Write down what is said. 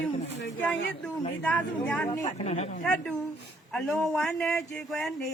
ကျန်ရစ်သူမိသားစုများနှင့်ထပ်တူအလွန်ဝမ်းနည်းကြေကွဲနေ။